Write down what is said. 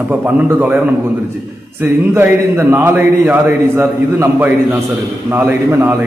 அப்போ 12,900 நமக்கு வந்துருச்சு. சரி, இந்த ஐடி, இந்த 4 ஐடி யார் ஐடி சார்? இது நம்ம ஐடி தான் சார். இது 4 ஐடியுமே 4.